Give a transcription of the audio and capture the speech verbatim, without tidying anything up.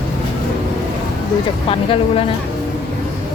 ดูจากควันก็รู้แล้วนะ